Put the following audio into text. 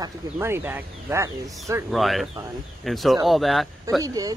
Have to give money back. That is certainly never fun. And so all that. But he did.